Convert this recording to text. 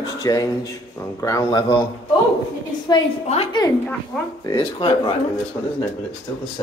Exchange on ground level. Oh, it's very bright in that one. It is quite bright in this one, isn't it? But it's still the same.